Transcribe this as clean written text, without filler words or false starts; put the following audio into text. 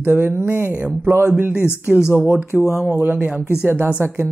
වෙන්නේ. Employability Skills Award කිව්වහම ඔයගොල්ලන්ට යම්කිසි අදහසක් එන්න.